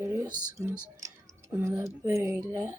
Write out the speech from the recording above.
Görüyorsunuz. Bunu da böyle.